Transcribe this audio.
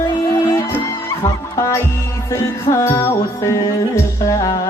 ขับไปซื้อข้าวซื้อปลา